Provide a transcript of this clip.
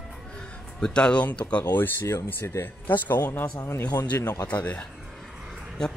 豚丼とかが美味しいお店で、確かオーナーさんが日本人の方で、やっ